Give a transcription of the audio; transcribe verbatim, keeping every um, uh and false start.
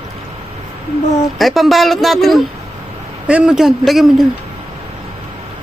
Ay, pambalot natin. Ayun mo dyan. Lagay mo dyan.